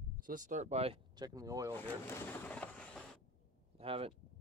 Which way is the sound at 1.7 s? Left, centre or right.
Centre.